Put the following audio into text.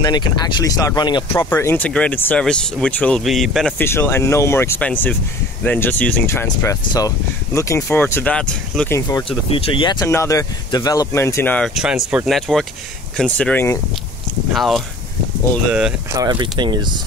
Then you can actually start running a proper integrated service, which will be beneficial and no more expensive than just using Transperth. So looking forward to that, looking forward to the future. Yet another development in our transport network, considering how everything is